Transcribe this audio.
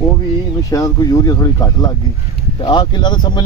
اوہ وی ایہنوں شاید کوئی یوریا تھوڑی گھٹ لگ گئی۔ تے آہ کلا تے سمجھ۔